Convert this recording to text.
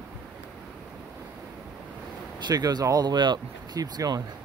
Shit goes all the way up, keeps going.